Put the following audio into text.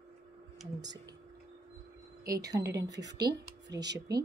One second. 850 free shipping.